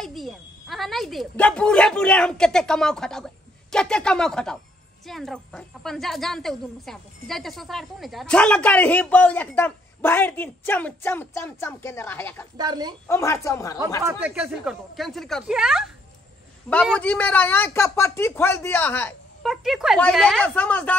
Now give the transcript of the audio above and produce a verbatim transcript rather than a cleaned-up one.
दिए अहाँ नहीं देब। गे बूढ़े बूढ़े हम कते कमाओ खटाओ, कते कमाओ खटाओ। चैन रहो अपन जा, जानते हो दुनू से जाते ससुराल तू नहीं जा। चल कर ही बहू एकदम भर दिन चम चम चम चम के न रहा एखन। डार्लिंग उम्हर से उम्हर हम बात कैंसिल कर दो, कैंसिल कर दो। क्या? बाबूजी मेरा यहाँ का पट्टी खोल दिया है। पट्टी खोल दिया है? पहले समझदार।